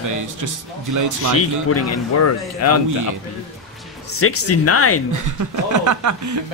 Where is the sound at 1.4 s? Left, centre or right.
Left.